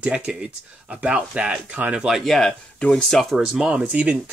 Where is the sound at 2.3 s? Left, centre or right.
Centre.